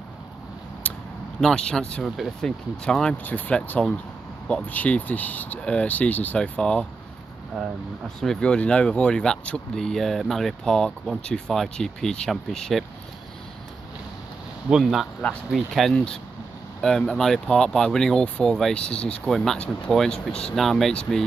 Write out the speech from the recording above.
Nice chance to have a bit of thinking time to reflect on what I've achieved this season so far. As some of you already know, I've already wrapped up the Mallory Park 125 GP Championship. Won that last weekend at Mallory Park by winning all four races and scoring maximum points, which now makes me